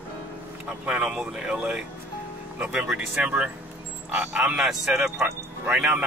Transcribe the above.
I plan on moving to LA November, December. I'm not set up right now. I'm not.